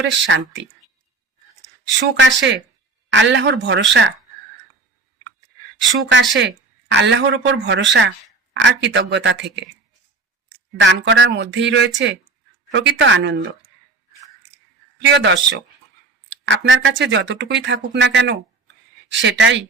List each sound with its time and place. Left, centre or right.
0.0 s speech: right
2.0 s speech: right
5.9 s speech: right
10.8 s speech: right
15.0 s speech: right